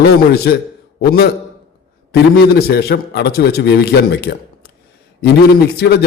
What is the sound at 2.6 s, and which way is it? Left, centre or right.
A man's voice, left.